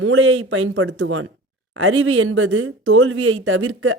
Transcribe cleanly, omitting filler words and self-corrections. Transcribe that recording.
மூளையை பயன்படுத்துவான். அறிவு என்பது தோல்வியை தவிர்க்க.